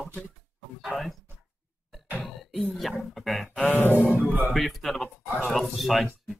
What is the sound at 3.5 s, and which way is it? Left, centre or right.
Grunt, left.